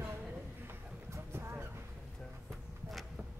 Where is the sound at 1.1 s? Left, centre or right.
Right.